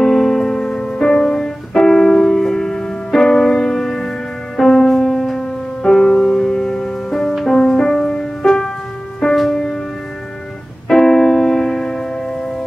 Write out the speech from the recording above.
(no speech)